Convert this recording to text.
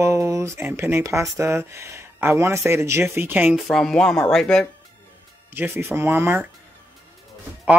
And penne pasta. I want to say the Jiffy came from Walmart, right, babe? Jiffy from Walmart.